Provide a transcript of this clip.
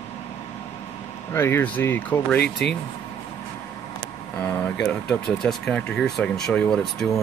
Alright, here's the Cobra 18. I got it hooked up to the test connector here so I can show you what it's doing.